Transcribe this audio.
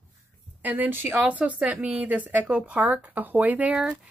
And then she also sent me this Echo Park Ahoy There.